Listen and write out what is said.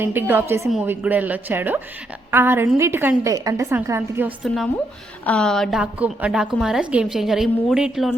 ఇంటికి డ్రాప్ చేసి మూవీకి కూడా వెళ్ళొచ్చాడు. ఆ రెండింటికంటే అంటే సంక్రాంతికి వస్తున్నాము, డాకు మహారాజ్, గేమ్ చేంజర్, ఈ మూడిట్లోనూ.